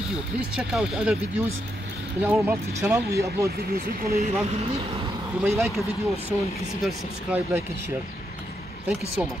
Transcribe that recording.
Please check out other videos in our multi-channel. We upload videos regularly, randomly. You may like a video or so and consider subscribe, like and share. Thank you so much.